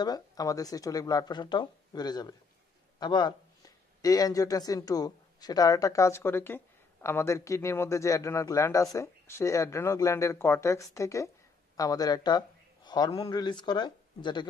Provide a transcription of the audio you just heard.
যাবে, আমাদের systolic blood প্রেশারটাও বেড়ে যাবে। আবার এই অ্যানজিওটেনসিন 2 সেটা আরেকটা কাজ করে কি, আমাদের কিডনির মধ্যে যে অ্যাড্রেনাল গ্ল্যান্ড আছে সেই অ্যাড্রেনাল গ্ল্যান্ডের কর্টেক্স থেকে আমাদের একটা হরমোন রিলিজ করায়, যেটাকে